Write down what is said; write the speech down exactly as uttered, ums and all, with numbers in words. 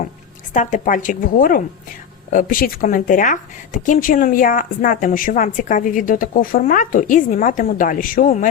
Ставте пальчик вгору, пишіть в коментарях. Таким чином я знатиму, що вам цікаві відео такого формату, і зніматиму далі, що у мене.